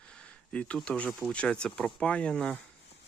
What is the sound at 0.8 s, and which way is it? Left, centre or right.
Speech, left.